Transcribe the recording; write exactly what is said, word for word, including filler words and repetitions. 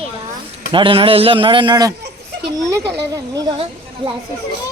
నడు నడు, వెళ్దాం, నడు నడు. స్కిన్ కలర్ అన్ని గ్లాసెస్.